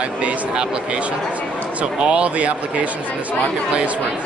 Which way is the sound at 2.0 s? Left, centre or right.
Right.